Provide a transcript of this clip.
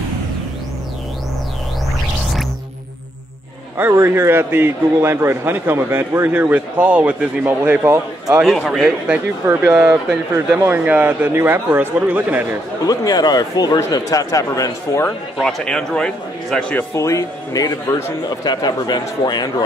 All right, we're here at the Google Android Honeycomb event. We're here with Paul with Disney Mobile. Hey, Paul. Hello, how are you? Thank you for demoing the new app for us. What are we looking at here? We're looking at our full version of TapTap Revenge 4, brought to Android. It's actually a fully native version of TapTap Revenge for Android.